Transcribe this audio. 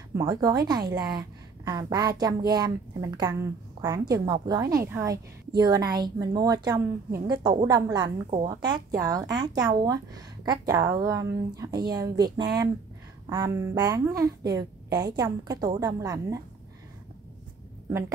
Mỗi gói này là 300 g thì mình cần khoảng chừng một gói này thôi. Dừa này mình mua trong những cái tủ đông lạnh của các chợ Á Châu á, các chợ Việt Nam bán đều để trong cái tủ đông lạnh á. Mình.